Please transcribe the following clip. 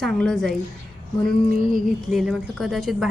चांगलं जाईल म्हणून मी हे घेतलेलं. म्हटलं कदाचित बाहेर.